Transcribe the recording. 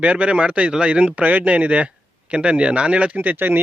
ಬೇರೆ ಬೇರೆ ಮಾಡ್ತಾ ಇದ್ರಲ್ಲ, ಇದರಿಂದ ಪ್ರಯೋಜನ ಏನಿದೆ? ಯಾಕೆಂದರೆ ನಾನು ಹೇಳೋದಕ್ಕಿಂತ ಹೆಚ್ಚಾಗಿ.